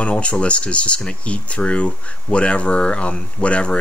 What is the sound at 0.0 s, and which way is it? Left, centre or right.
Speech, left.